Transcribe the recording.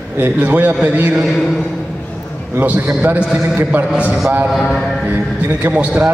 Les voy a pedir, los ejemplares tienen que participar, tienen que mostrar.